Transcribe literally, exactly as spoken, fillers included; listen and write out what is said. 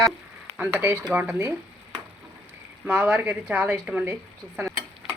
అంత టేస్ట్గా ఉంటుంది. మా వారికి అయితే చాలా ఇష్టం అండి. చూస్తాను.